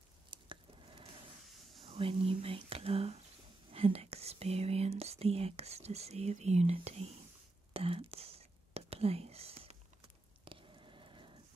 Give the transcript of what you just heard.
When you make love and experience the ecstasy of unity, that's the place.